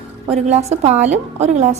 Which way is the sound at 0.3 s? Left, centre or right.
Right.